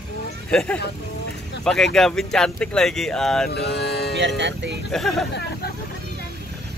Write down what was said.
Pakai gabin cantik lagi. Aduh. Biar cantik.